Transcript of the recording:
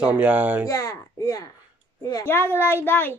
Som jeg. Ja. Jeg er i dig.